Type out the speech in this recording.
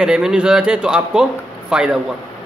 Revenue ज़्यादा थे तो आपको फ़ायदा हुआ।